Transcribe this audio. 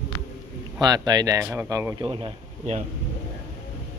Hoa tuệ đàn hả bà con cô chú anh ha. Yeah.